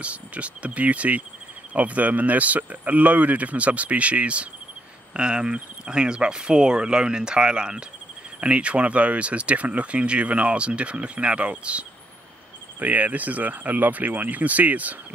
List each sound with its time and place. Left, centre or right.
0.0 s speech: right